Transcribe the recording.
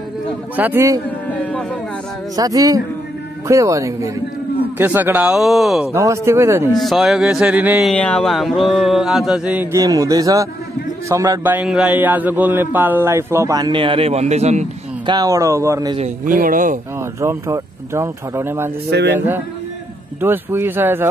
साथी साथी खोइ त भनेको फेरि के सकडा हो। नमस्ते खोइ त नि। सहयोग यसरी नै यहाँ अब हाम्रो आज चाहिँ गेम हुँदैछ। सम्राट बायुङ राई आज गोल नेपाललाई फ्लप हान्ने अरे भन्दैछन्। कहाँबाट हो गर्ने चाहिँ? यहीँबाट हो। ड्रम ठटाउने मान्छे चाहिँ डोज पुगिसकेको छ।